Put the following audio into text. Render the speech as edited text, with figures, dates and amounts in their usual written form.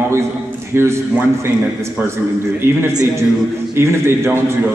Always, here's one thing that this person can do. Even if they don't do those.